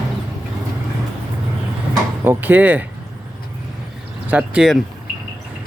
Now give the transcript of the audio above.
โอเค ชัดเจน